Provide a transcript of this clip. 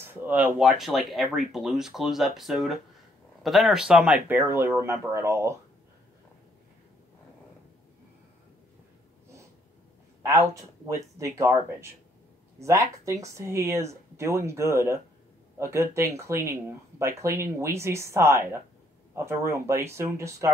Watch like every Blue's Clues episode. But then there's some I barely remember at all. Out with the garbage. Zach thinks he is doing a good thing by cleaning Wheezy's side of the room, but he soon discovers.